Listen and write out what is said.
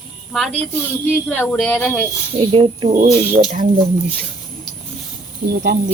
মাটি তুই পিঁপড়া উড়ে রেহে। এটা একটু ওই ধান দিত। ধান।